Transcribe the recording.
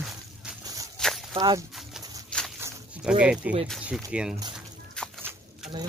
Pag Spaghetti, chicken. Ano yun?